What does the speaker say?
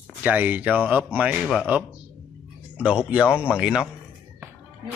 Chày cho ốp máy và ốp đồ hút gió bằng inox.